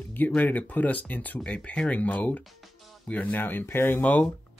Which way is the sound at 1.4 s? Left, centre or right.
Centre.